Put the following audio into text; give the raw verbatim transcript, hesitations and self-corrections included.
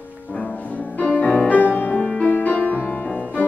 (no speech)